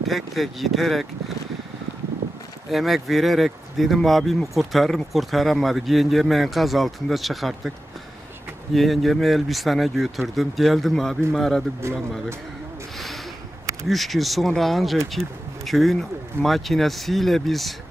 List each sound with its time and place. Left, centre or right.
0.0 s speech: centre
2.7 s speech: centre
8.7 s speech: centre
11.8 s speech: right
12.9 s a sound: centre
13.8 s speech: centre